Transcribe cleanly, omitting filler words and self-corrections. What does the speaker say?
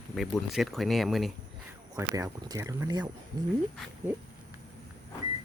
ใบบุญเซ็ตข่อยแน่มื้อนี้ ข่อยไปเอากุญแจรถมาแล้ว นี่ นี่